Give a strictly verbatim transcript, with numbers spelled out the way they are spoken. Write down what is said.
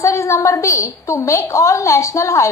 Answer is number B, to make all national highways.